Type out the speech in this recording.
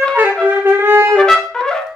(no speech)